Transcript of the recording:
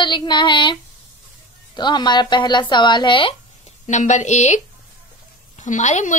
लिखना है। तो हमारा पहला सवाल है नंबर 1, हमारे।